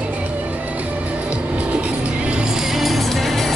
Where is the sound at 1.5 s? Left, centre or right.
Right; by 3.5 s centre.